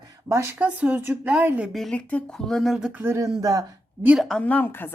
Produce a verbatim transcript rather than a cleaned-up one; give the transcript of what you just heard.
Başka sözcüklerle birlikte kullanıldıklarında bir anlam kazanır.